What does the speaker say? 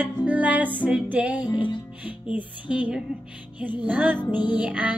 Blessed day is here. You love me.